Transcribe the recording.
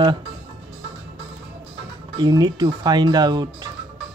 You need to find out.